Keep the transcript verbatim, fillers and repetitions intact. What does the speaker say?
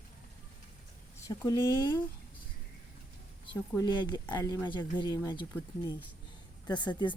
शकुली, शकुली आली- आली माझ्या घरी, माझी पुतणी. तसं तीच.